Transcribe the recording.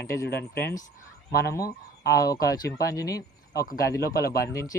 అంటే చూడండి ఫ్రెండ్స్, మనము ఆ ఒక చింపాంజీని ఒక గది లోపల బంధించి.